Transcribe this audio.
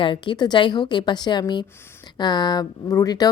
আর কি। তো যাই হোক, এ পাশে আমি রুটিটাও।